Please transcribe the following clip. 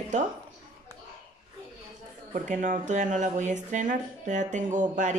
Porque no, todavía no la voy a estrenar, todavía tengo varias.